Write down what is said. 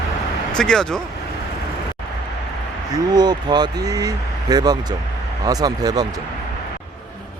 특이하죠? 유어바디 배방점, 아산 배방점.